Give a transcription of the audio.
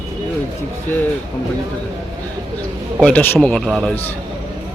ওই চিপসে কোম্পানিতে থাকে। কয়টার সময় ঘটনাটা হয়েছে?